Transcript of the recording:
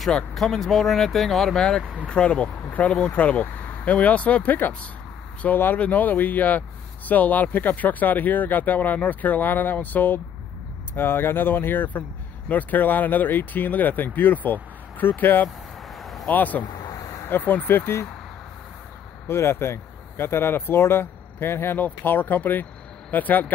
Truck, Cummins motor in that thing, automatic, incredible, incredible, incredible. And we also have pickups. So a lot of you know that we sell a lot of pickup trucks out of here. Got that one out of North Carolina, that one sold. I got another one here from North Carolina, another 18. Look at that thing, beautiful. Crew cab, awesome. F-150, look at that thing. Got that out of Florida, Panhandle Power Company. That's got